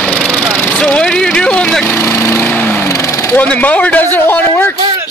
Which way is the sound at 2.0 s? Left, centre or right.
Left.